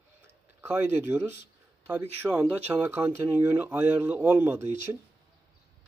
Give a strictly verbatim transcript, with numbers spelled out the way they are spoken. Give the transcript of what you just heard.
Kaydediyoruz. Tabii ki şu anda çanak antenin yönü ayarlı olmadığı için.